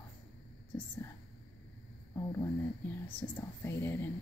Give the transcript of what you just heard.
Just a old one that, you know, it's just all faded and